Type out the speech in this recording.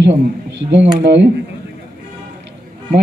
నిమిషం సిద్ధంగా ఉండాలి.